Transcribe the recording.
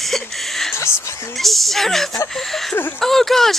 Shut up! Oh god.